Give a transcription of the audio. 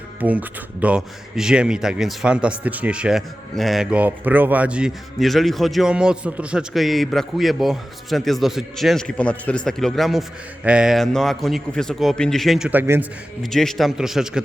Punkt do ziemi, tak więc fantastycznie się go prowadzi. Jeżeli chodzi o moc, no troszeczkę jej brakuje, bo sprzęt jest dosyć ciężki, ponad 400 kg, no a koników jest około 50, tak więc gdzieś tam troszeczkę.